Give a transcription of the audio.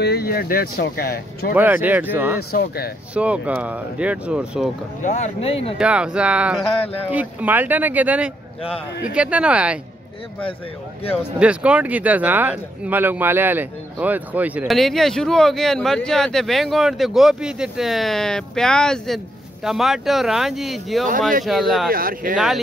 ये 150 का है। बड़ा 150, हाँ? 100 का है। 100 का, 150 और 100 का। यार नहीं ना। क्या साहब, माल्टा ने कितने? ये कितने ना होया है? डिस्काउंट किया था मलक माले वाले, बहुत खुश रहे। पनीरियां शुरू हो गई, मिर्चा ते बैंगन ते गोभी ते प्याज ते टमाटर। हाँ जी, जियो माशाअल्लाह। नाल।